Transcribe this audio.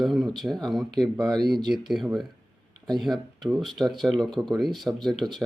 উদাহরণ হচ্ছে, আমাকে বাড়ি যেতে হবে। I have to structure লক্ষ্য করি। সাবজেক্ট হচ্ছে।